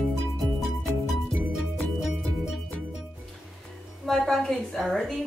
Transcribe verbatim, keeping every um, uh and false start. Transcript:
My pancakes are ready.